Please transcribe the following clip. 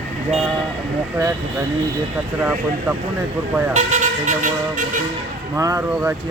ज्या मोकळ्या ठिकाणी जे कचरा आपण टाकू नये कृपया, त्याच्यामुळं मोठी महारोगाची.